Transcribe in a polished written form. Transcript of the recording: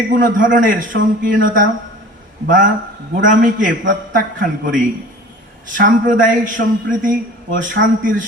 কোনো ধরনের সংকীর্ণতা বা গোঁড়ামিকে প্রত্যাখ্যান করি। সাম্প্রদায়িক সম্প্রীতি ও শান্তির।